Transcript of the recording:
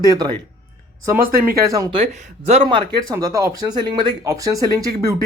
देत राहील. समजते मी काय सांगतोय? जर मार्केट समजा आता ऑप्शन सेलिंगमध्ये, ऑप्शन सेलिंगची एक ब्युटी.